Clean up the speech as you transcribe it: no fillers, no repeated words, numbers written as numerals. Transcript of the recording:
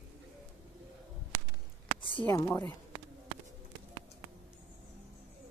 Sì, amore.